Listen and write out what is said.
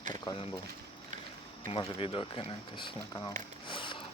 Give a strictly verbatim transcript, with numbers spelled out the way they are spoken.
Прикольно було. Може, відео кину якесь на канал.